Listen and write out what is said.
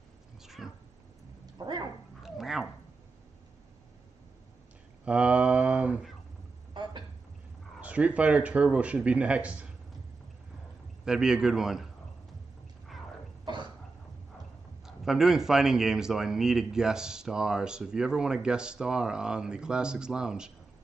That's true. Wow. Street Fighter Turbo should be next. That'd be a good one. If I'm doing fighting games, though, I need a guest star. So if you ever want a guest star on the Classics Lounge,